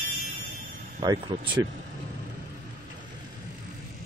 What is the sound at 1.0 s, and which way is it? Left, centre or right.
Speech, centre.